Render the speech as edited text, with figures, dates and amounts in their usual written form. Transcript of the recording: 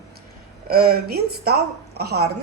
Він став гарним.